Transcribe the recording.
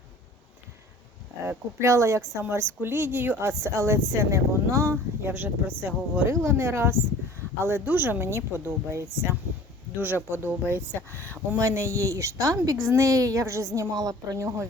Купляла як самарську Лідію, але це не вона. Я вже про це говорила не раз. Але дуже мені подобається. Дуже подобається. У мене є і штамбік з неї, я вже знімала про нього.